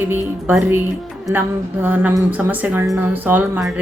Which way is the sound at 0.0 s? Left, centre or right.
Centre.